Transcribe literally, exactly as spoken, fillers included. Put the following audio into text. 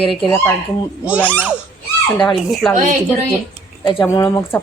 वगैरे केलं, कारण की मुलांना संध्याकाळी भूक लागली होती भरपूर, त्याच्यामुळं मग.